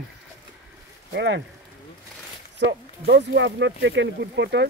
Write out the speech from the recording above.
Roland. So those who have not taken good photos.